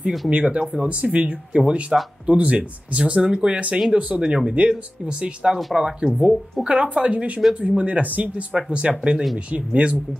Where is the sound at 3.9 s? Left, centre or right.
Right.